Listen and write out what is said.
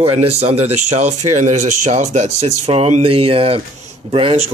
And this is under the shelf here, and there's a shelf that sits from the branch.